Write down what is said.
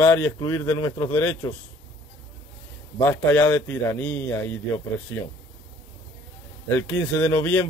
Y excluir de nuestros derechos. Basta ya de tiranía y de opresión. El 15 de noviembre.